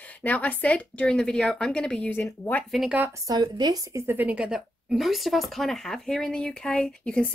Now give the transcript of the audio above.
Now, I said during the video I'm going to be using white vinegar. So this is the vinegar that most of us kind of have here in the UK. You can see